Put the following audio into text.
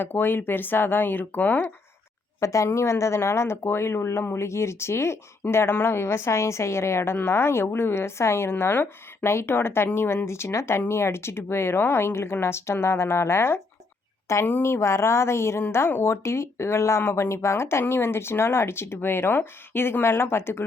கோயில் பெருசாக தான் இருக்கும். இப்போ தண்ணி வந்ததுனால அந்த கோயில் உள்ளே முழுகிருச்சு. இந்த இடமெல்லாம் விவசாயம் செய்கிற இடம்தான். எவ்வளோ விவசாயம் இருந்தாலும் நைட்டோட தண்ணி வந்துச்சுன்னா தண்ணி அடிச்சிட்டு போயிடும். அவங்களுக்கு நஷ்டம்தான். அதனால் தண்ணி வராத இருந்தால் ஓட்டி வெள்ளாமை பண்ணிப்பாங்க. தண்ணி வந்துடுச்சுனாலும் அடிச்சிட்டு போயிடும். இதுக்கு மேலெலாம் 10 கிலோ.